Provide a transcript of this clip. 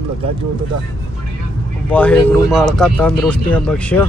لگا جوت دا۔ واہگرو مالکا تندرستیاں بخش۔